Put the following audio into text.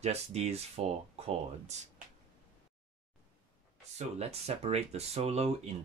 Just these four chords. So let's separate the solo in.